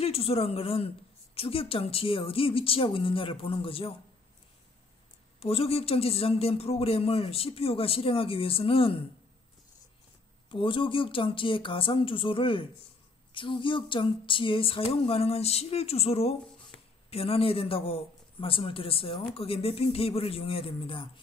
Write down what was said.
주소라는 것은 주기억장치에 어디에 위치하고 있느냐를 보는 거죠. 보조기억장치에 저장된 프로그램을 CPU가 실행하기 위해서는 보조기억장치의 가상 주소를 주기억장치에 사용 가능한 실주소로 변환해야 된다고 말씀을 드렸어요. 거기에 매핑 테이블을 이용해야 됩니다.